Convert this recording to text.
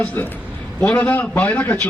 Orada bayrak açıldı.